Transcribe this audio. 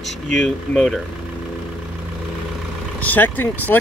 HU motor. Selecting